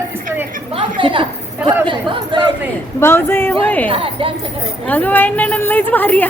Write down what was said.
भाऊजाई होय. अगं बाई, नणंद लईच भारी.